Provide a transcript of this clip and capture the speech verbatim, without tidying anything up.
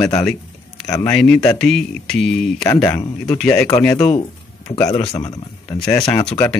Metalik, karena ini tadi di kandang itu dia ekornya itu buka terus teman-teman, dan saya sangat suka dengan.